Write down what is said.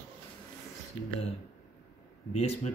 See the base.